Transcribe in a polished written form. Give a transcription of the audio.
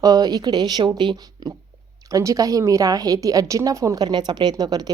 इकडे शेवटी जी काही मीरा आहे ती आजींना फोन करण्याचा प्रयत्न करते.